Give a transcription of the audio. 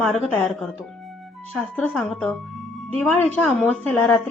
मार्ग तयार करतो. शास्त्र सांगतं, दिवाळीच्या अमावस्येला रात्री.